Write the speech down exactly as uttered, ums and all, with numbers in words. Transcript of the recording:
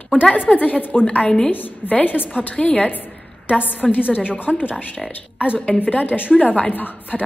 Und da ist man sich jetzt uneinig, welches Porträt jetzt das von Lisa del Giocondo darstellt. Also entweder der Schüler war einfach verdammt